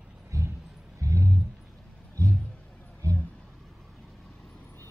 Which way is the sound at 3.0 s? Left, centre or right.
Right.